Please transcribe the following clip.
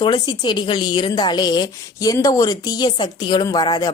துளசி செடிகள் இருந்தாலே எந்த ஒரு தீய சக்திகளும் வராது.